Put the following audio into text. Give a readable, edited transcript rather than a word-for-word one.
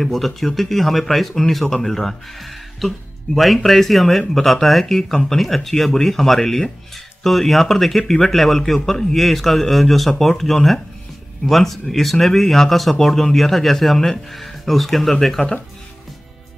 बहुत अच्छी होती है क्योंकि हमें प्राइस 1900 का मिल रहा है। तो बाइंग प्राइस ही हमें बताता है कि कंपनी अच्छी या बुरी हमारे लिए। तो यहाँ पर देखिए पिवट लेवल के ऊपर ये इसका जो सपोर्ट जोन है, वंस इसने भी यहाँ का सपोर्ट जोन दिया था जैसे हमने उसके अंदर देखा था।